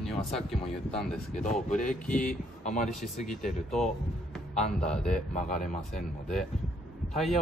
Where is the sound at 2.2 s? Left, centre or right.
Left.